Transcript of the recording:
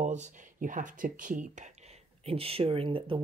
You have to keep ensuring that the